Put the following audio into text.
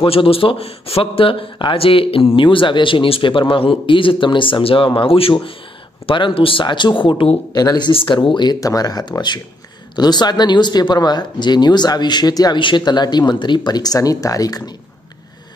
છો દોસ્તો, ફક્ત આ જે ન્યૂઝ આવ્યા છે ન્યૂઝપેપરમાં, હું એ જ તમને સમજાવવા માગું છું, પરંતુ સાચું ખોટું એનાલિસિસ કરવું એ તમારા હાથમાં છે. તો દોસ્તો, આજના ન્યૂઝપેપરમાં જે ન્યૂઝ આવી છે તે આવી છે તલાટી મંત્રી પરીક્ષાની તારીખની.